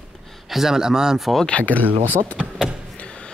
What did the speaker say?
حزام الأمان فوق حق الوسط.